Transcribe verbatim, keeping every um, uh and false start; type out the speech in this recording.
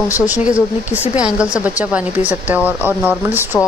सोचने की ज़रूरत नहीं, किसी भी एंगल से बच्चा पानी पी सकता है। और और नॉर्मल स्ट्रॉ।